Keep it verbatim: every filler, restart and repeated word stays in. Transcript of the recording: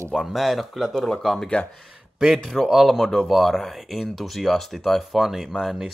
Kuvan. Mä en ole kyllä todellakaan mikään Pedro Almodovar entusiasti tai fani, mä en niistä.